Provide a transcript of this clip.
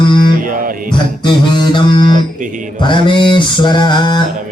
భక్తిహీనం పరమేశ్వర.